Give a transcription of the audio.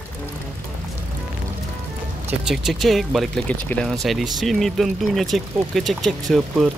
Cek cek cek cek, balik lagi cek dengan saya di sini tentunya cek. Oke, cek cek, seperti